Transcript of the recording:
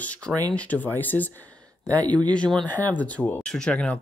Strange devices that you usually wouldn't have the tool. Thanks for checking out.